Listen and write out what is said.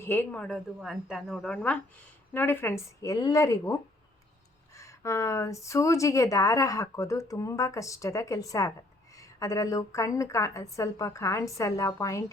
ಹೇಗೆ ಮಾಡೋದು ಅಂತ ನೋಡೋಣವಾ. ನೋಡಿ ಫ್ರೆಂಡ್ಸ್, ಎಲ್ಲರಿಗೂ ಸೂಜಿಗೆ ದಾರ ಹಾಕೋದು ತುಂಬ ಕಷ್ಟದ ಕೆಲಸ ಆಗುತ್ತೆ. ಅದರಲ್ಲೂ ಕಣ್ಣು ಸ್ವಲ್ಪ ಕಾಣಿಸಲ್ಲ, ಪಾಯಿಂಟ್.